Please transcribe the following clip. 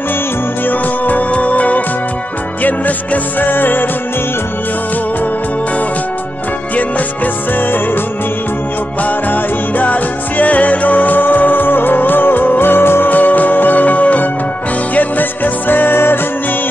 Niño, tienes que ser un niño, tienes que ser un niño para ir al cielo. Tienes que ser un niño.